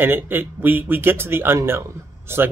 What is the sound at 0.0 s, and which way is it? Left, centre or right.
Speech, right.